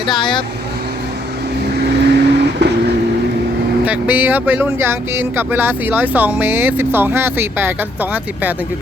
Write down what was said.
ได้ครับ Track B ครับวัยรุ่นยางจีนกับเวลา 402 เมตร 12.548 กับ 12.548